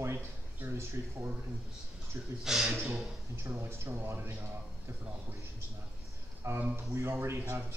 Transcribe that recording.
Point, fairly straightforward and strictly financial, internal, external auditing, different operations and that. We already have